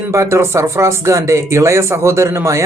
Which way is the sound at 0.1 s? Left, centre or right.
Right.